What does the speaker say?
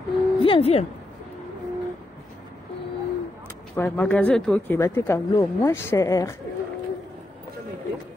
Viens, viens. Ouais, magasin toke bateka biloko moins cher.